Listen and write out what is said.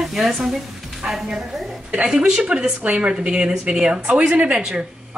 You know that song, babe? I've never heard it. I think we should put a disclaimer at the beginning of this video. Always an adventure.